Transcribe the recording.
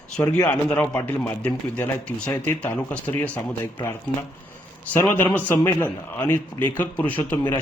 स्वर्गीय आनंदराव पाटील माध्यमिक विद्यालय तिवसा येथे तालुकास्तरीय सामुदायिक प्रार्थना, सर्वधर्म संमेलन आणि लेखक पुरुषोत्तम.